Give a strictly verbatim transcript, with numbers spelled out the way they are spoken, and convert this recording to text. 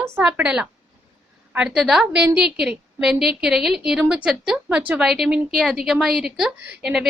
சாப்பிடலாம். அடுத்ததா வெந்தயக்கீரை. வெந்தயக்கீரையில் இரும்பு சத்து மற்றும் வைட்டமின் கே அதிகமாக இருக்கு. எனவே.